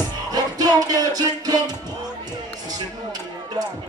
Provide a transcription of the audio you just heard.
Uptown girl drink come. So she know me a dog.